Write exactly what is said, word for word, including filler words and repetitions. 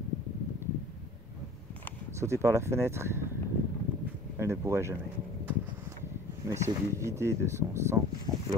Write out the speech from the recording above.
Sauter par la fenêtre, elle ne pourrait jamais. Mais se vider de son sang en pleurant.